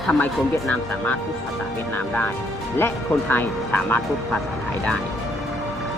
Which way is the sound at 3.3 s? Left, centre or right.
Left.